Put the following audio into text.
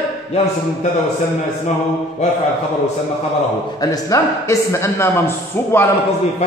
ينصب المبتدا ويسمى اسمه ويرفع الخبر ويسمى خبره. الإسلام اسم أن منصوب وعلامة نصبه.